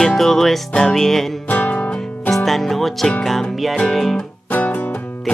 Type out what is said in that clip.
Que todo está bien, esta noche cambiaré.